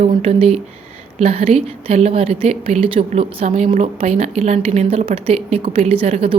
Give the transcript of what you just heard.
ఉంటుంది. లహరి, తెల్లవారితే పెళ్లి చూపులు సమయంలో పైన ఇలాంటి నిందలు పడితే నీకు పెళ్లి జరగదు.